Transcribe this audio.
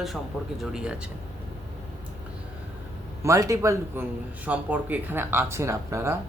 সম্পর্কে জড়িয়ে আছেন, মাল্টিপল সম্পর্কে এখানে আছেন আপনারা।